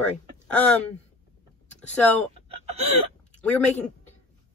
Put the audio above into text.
So we were making.